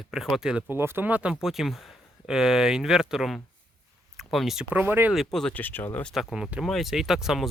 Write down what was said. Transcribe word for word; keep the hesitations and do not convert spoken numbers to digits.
Прихватили полуавтоматом, потім е, інвертором повністю проварили і позачищали. Ось так воно тримається. І так само.